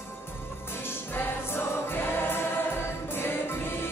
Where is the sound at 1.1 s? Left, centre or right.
Left.